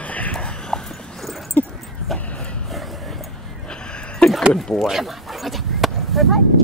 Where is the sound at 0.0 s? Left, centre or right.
Left.